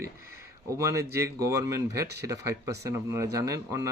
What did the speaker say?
ওমানের যে government VAT সেটা 5% আপনারা জানেন। অন্যান্য।